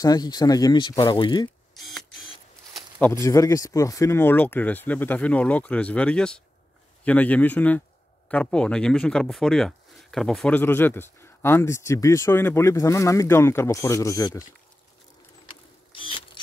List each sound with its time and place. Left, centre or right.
0.0 s speech: centre
1.8 s camera: centre
3.0 s a man's voice: centre
15.4 s mechanisms: left